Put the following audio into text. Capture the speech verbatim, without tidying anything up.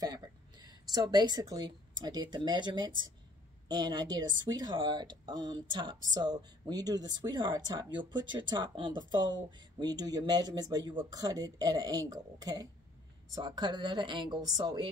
Fabric. So basically, I did the measurements and I did a sweetheart um, top. So when you do the sweetheart top, you'll put your top on the fold when you do your measurements, but you will cut it at an angle, okay? So I cut it at an angle so it